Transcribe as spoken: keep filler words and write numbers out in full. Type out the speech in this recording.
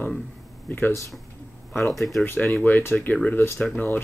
Um, because I don't think there's any way to get rid of this technology.